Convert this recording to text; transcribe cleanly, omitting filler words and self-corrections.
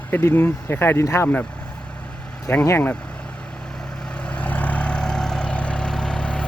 เป็นดินคล้ายๆดินท่ามนะครับ แข็งแห้งนะครับ